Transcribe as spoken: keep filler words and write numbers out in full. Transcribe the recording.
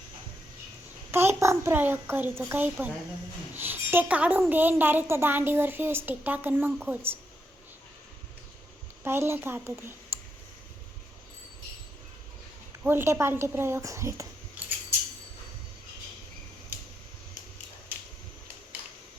काही पण प्रयोग करीतो, काही पण. ते काढून घे, डायरेक्ट त्या दांडीवर फेविस्टिक टाकन, मग खोच. पाहिलं का आता ते उलटे पालटे प्रयोग करीत.